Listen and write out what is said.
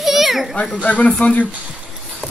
Here! I'm gonna find you.